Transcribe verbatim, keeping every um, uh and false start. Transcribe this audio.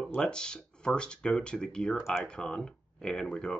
Let's first go to the gear icon and we go